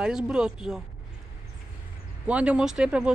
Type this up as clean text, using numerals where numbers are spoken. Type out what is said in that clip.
Vários brotos, ó. Quando eu mostrei pra